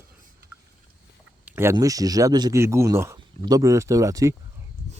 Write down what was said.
Jak myślisz, że jadłeś jakieś gówno w dobrej restauracji,